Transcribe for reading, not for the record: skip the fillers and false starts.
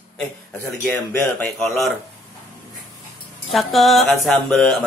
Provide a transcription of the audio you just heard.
Asal gembel pakai kolor. Cakep. Makan sambal sama.